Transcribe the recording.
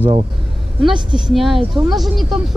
Зал. У нас стесняется, у нас же не танцует.